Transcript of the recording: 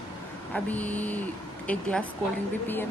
अभी एक glass cold drink भी पी है।